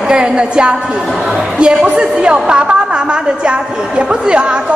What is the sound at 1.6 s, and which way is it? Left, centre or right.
A woman's voice, centre.